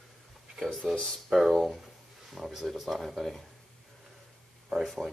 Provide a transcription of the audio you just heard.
Because this barrel obviously does not have any rifling.